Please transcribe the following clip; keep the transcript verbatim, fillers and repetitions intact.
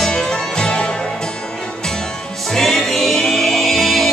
Sitting.